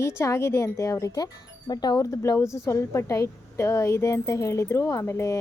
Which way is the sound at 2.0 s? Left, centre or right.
Left.